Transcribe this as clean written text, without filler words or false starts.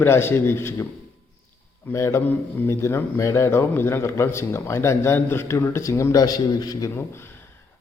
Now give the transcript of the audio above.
രാശിയെ വീക്ഷിക്കും. മേടം മിഥുനം, മേട ഇടവം, മിഥുനം കർക്കിടകം ചിങ്ങം. അതിന്റെ അഞ്ചാം ദൃഷ്ടി കൊണ്ടിട്ട് ചിങ്ങം രാശിയെ വീക്ഷിക്കുന്നു.